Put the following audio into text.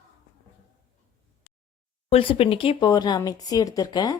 పులుసు పిండికి இப்போ நான் மிக்சி எடுத்திருக்கேன்.